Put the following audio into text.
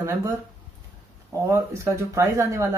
नवंबर। और इसका जो प्राइस आने वाला